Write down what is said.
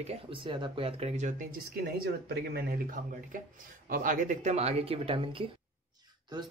ठीक है। उससे ज़्यादा आपको याद करने की जरूरत नहीं, जिसकी नहीं जरूरत पड़ेगी मैं नहीं लिखाऊंगा, ठीक है। अब आगे देखते हैं हम आगे की विटामिन की। तो दोस्तों।